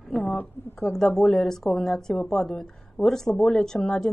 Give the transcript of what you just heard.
когда более рискованные активы падают, выросла более чем на 1